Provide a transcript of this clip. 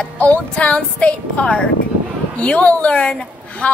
Old Town State Park, you will learn how